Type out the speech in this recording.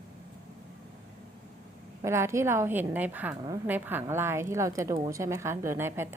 เวลาที่เราเห็นในผังลายที่เราจะดูใช่ไหมคะ หรือในแพท